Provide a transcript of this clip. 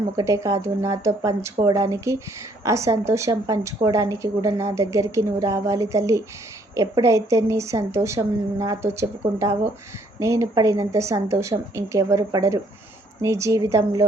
ఒకటే కాదు, నాతో పంచుకోవడానికి, ఆ సంతోషం పంచుకోవడానికి కూడా నా దగ్గరికి నువ్వు రావాలి తల్లి. ఎప్పుడైతే నీ సంతోషం నాతో చెప్పుకుంటావో నేను పడినంత సంతోషం ఇంకెవరు పడరు. నీ జీవితంలో.